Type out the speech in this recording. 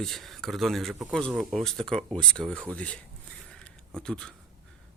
Кордон я вже показував, а ось така оська виходить. А тут.